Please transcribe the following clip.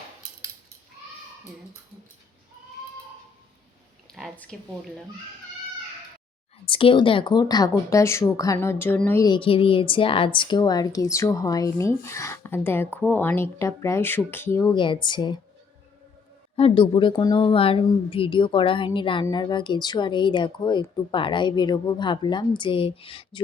দেখো, আজকে পরলাম। আজকেও দেখো ঠাকুরটা শুকানোর জন্যই রেখে দিয়েছে, আজকেও আর কিছু হয়নি। আর দেখো অনেকটা প্রায় শুকিয়েও গেছে। আর দুপুরে কোনো আর ভিডিও করা হয়নি রান্নার বা কিছু। আর এই দেখো একটু পাড়ায় বেরোবো ভাবলাম যে।